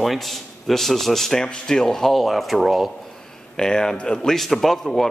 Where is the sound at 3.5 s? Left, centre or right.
Centre.